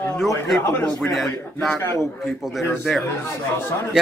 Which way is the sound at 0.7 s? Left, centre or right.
Left.